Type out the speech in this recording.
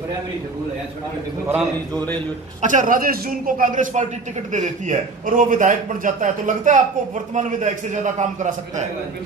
Primary school है, छोटे छोटे। प्राइमरी जो रेलवे। अच्छा, राजेश जून को कांग्रेस पार्टी टिकट दे देती है और वो विधायक बन जाता है, तो लगता है आपको वर्तमान विधायक से ज्यादा काम करा सकता है?